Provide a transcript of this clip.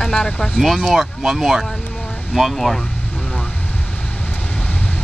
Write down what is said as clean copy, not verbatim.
I'm out of questions. One more, one more. One more. One more. One more.